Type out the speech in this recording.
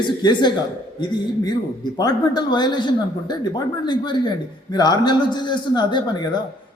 కేసే కాదు ఇది. మీరు డిపార్ట్మెంటల్ వయలేషన్ అనుకుంటే డిపార్ట్మెంటల్ ఎంక్వైరీ చేయండి. మీరు 6 నెలల నుంచి చేస్తున్న అదే పని కదా.